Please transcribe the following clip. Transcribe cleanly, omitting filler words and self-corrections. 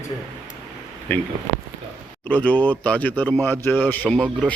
Thank you. મિત્રો, જો તાજેતરમાં જ સમગ્ર